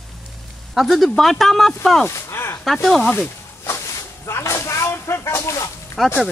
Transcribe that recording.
আর যদি বাটা মাছ পাও তাতেও হবে। আচ্ছা।